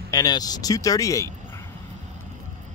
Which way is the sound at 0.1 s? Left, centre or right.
Centre.